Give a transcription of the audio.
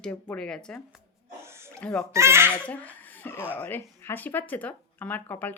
পড়ে গেছে, রক্ত জমে গেছে। বাবারে, হাসি পাচ্ছে তো আমার কপালটা।